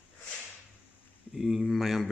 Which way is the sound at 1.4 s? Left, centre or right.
Centre.